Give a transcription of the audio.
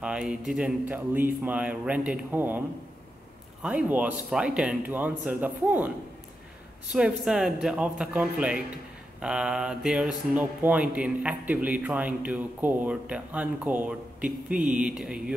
I didn't leave my rented home. I was frightened to answer the phone. Swift said of the conflict, there's no point in actively trying to quote, unquote, defeat.